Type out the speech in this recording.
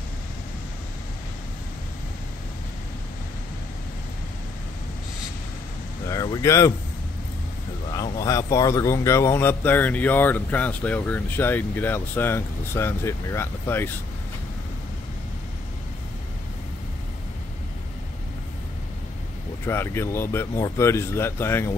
There we go. I don't know how far they're going to go on up there in the yard. I'm trying to stay over here in the shade and get out of the sun because the sun's hitting me right in the face. We'll try to get a little bit more footage of that thing and